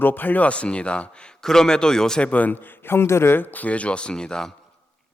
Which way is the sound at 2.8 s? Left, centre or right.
Left.